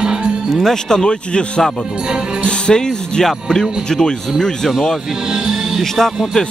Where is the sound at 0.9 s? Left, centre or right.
Left.